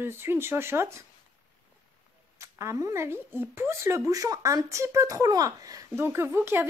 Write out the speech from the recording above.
Je suis une chochotte. À mon avis, il pousse le bouchon un petit peu trop loin. Donc vous qui avez